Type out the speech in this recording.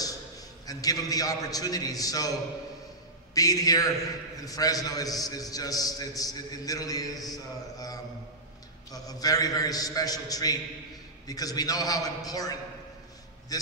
And give them the opportunities. So being here in Fresno is just, it literally is a very, very special treat because we know how important this